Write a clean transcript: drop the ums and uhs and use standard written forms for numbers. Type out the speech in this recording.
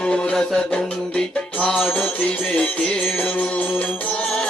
ರಸದುಂಬಿ ಹಾಡುತ್ತಿವೆ ಕೇಳು.